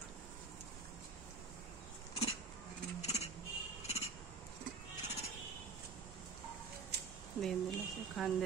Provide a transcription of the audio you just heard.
ଦେଇଦେଲା ସେ खान।